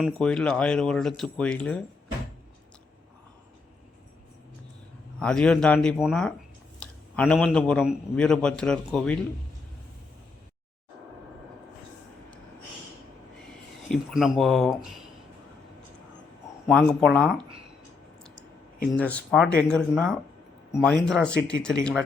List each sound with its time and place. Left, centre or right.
0.0 s a man's voice: centre
5.2 s a man's voice: centre
13.8 s a man's voice: centre
16.6 s a man's voice: centre
18.9 s a man's voice: centre